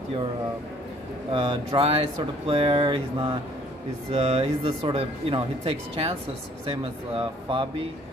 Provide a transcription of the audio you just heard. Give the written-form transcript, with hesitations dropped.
Your dry sort of player. He's not. He's the sort of, you know, he takes chances, same as Fabi.